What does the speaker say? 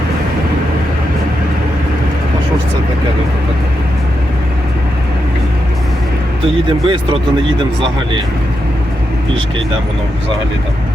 А що ж це таке тут? То їдемо швидко, то не їдемо взагалі. Пішки йдемо, воно взагалі там.